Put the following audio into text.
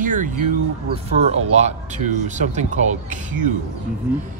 Hear you refer a lot to something called CUE.